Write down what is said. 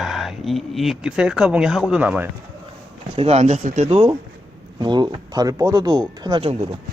이 셀카봉이 하고도 남아요. 제가 앉았을 때도 뭐 발을 뻗어도 편할 정도로.